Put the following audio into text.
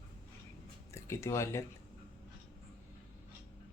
तर किती वाजलेत?